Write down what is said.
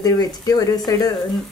ഇത് വെച്ചിട്ട് ഒരു സൈഡ്.